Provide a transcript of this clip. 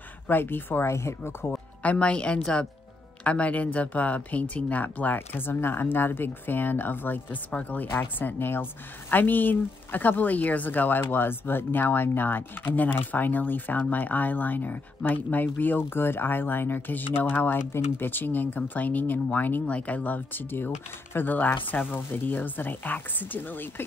Right before I hit record. I might end up painting that black because I'm not a big fan of like the sparkly accent nails. I mean, a couple of years ago I was, but now I'm not. And then I finally found my eyeliner, my real good eyeliner, because you know how I've been bitching and complaining and whining like I love to do for the last several videos that I accidentally picked